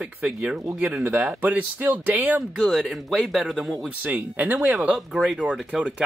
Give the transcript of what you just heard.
Figure. We'll get into that. But it's still damn good and way better than what we've seen. And then we have an upgrade to our Dakota Kai.